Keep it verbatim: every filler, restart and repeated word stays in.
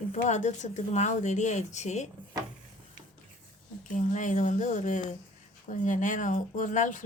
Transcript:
இப்போது அதிரசத்துக்கு மாவு ரெடி ஆயிடுச்சு. ஓகேங்களா? இதை வந்து ஒரு கொஞ்சம் நேரம், ஒரு நாள்.